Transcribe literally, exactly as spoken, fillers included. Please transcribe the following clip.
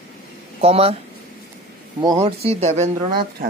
Comma, Maharshi Debendranath Thakur.